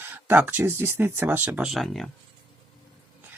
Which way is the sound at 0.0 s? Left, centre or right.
Right.